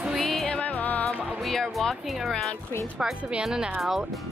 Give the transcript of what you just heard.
We and my mom, we are walking around Queen's Park Savannah now.